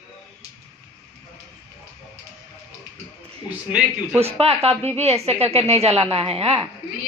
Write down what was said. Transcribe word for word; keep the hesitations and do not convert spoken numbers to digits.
उसमें क्यों? पुष्पा कभी भी ऐसे करके नहीं जलाना है। हाँ।